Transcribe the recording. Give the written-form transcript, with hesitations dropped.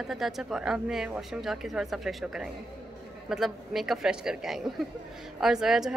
था टचअप और अब मैं वॉशरूम जाके थोड़ा सा फ्रेश होकर आई हूँ, मतलब मेकअप फ्रेश करके आई हूँ। और ज़ोया जो है।